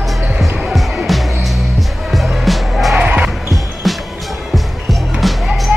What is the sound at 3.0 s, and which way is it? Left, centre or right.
Basketball bounce, centre.